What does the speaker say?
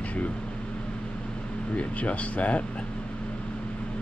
To readjust that.